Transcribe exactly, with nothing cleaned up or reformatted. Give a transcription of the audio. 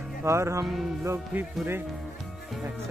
और हम लोग भी पूरे।